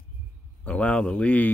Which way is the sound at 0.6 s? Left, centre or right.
Centre.